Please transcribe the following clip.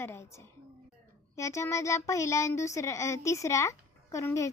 करायचं आहे. याच्यामधला पहिला आणि दुसरा, तिसरा करून घ्यायचा.